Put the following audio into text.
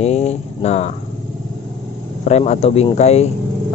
Nah, frame atau bingkai.